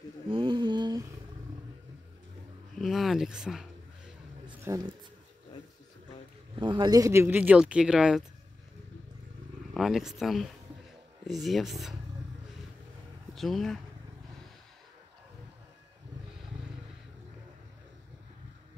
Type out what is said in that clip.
Угу. На Алекса. Скалится. Ага, легли в гляделки играют. Алекс там, Зевс, Джуна.